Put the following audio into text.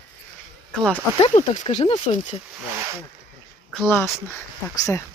Клас. А тепло, так скажи, на сонці? Класно. Так, все.